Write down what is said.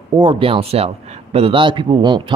or down south. But a lot of people won't talk.